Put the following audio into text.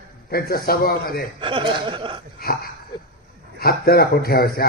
त्यांच्या स्वभावामध्ये हत्या राखून ठेवायचे.